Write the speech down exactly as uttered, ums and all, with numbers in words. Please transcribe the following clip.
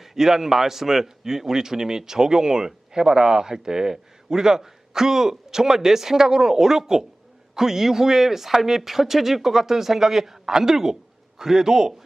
이란 말씀을 유- 우리 주님이 적용을 해봐라 할 때 우리가 그 정말 내 생각으로는 어렵고 그 이후의 삶이 펼쳐질 것 같은 생각이 안 들고 그래도.